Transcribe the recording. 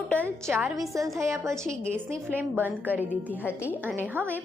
total 4 whistle થયા પછી ગેસની ફ્લેમ બંધ કરી દીધી હતી અને હવે